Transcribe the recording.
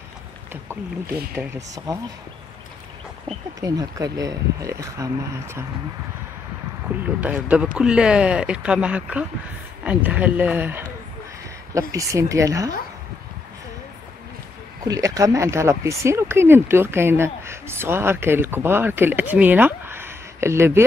هذا كله ديال الدراري الصغار. كاين هكا الاقامات، ها كله طاير. دابا كل اقامه هكا عندها la piscine ديالها، كل اقامه عندها la piscine. وكاينين الدور، كاين الصغار، كاين الكبار، كاين الاثمنه البيع.